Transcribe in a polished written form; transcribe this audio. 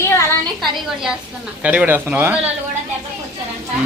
అలానే కర్రీ కూడా చేస్తున్నా. కర్రీ కూడా వేస్తున్నావా? ఒంగోలు కూడా దగ్గరకు వచ్చారంట.